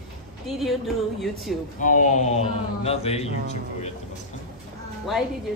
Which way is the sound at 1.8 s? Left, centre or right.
Left.